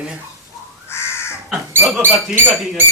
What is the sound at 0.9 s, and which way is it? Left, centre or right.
Crow, left.